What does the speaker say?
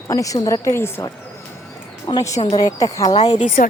অনেক সুন্দর একটা রিসর্ট, অনেক সুন্দর একটা খালা এই রিসর্ট।